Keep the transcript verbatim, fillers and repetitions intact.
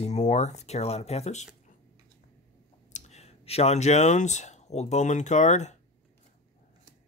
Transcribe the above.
Moore, Carolina Panthers. Sean Jones, old Bowman card.